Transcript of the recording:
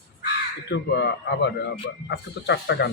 একটু আবার আজকে তো চারটা গান।